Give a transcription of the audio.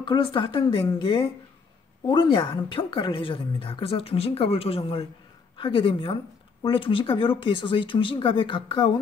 클러스터 할당된 게 옳으냐 하는 평가를 해줘야 됩니다. 그래서 중심값을 조정을 하게 되면 원래 중심값이 이렇게 있어서 이 중심값에 가까운